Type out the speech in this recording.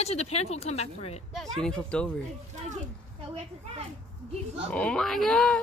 The parents will come back for it. It's getting flipped over. Oh my god.